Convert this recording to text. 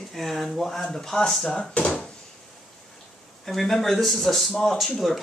And we'll add the pasta. And remember, this is a small tubular